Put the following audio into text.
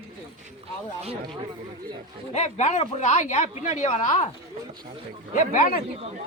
ஏ banner போடுறா, இங்க பின்னாடியே வரா. ஏ பேனர்.